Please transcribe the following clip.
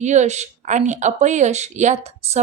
यश आणि अपयश यात.